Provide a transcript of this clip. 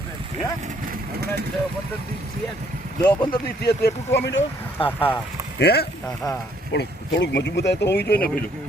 હે? 10-15 દી થયા તો એ તૂટવા માંડ્યો. હે, પણ થોડુંક મજબૂતાઈ તો હોવી જોઈએ ને પેલું.